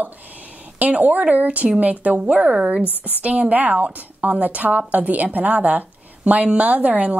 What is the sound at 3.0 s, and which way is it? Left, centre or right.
A woman's voice, right.